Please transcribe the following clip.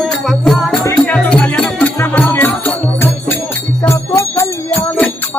సీతతో కళ్యాణం. సీతతో కళ్యాణం.